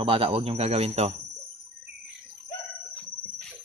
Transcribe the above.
Bata, huwag niyong gagawin to.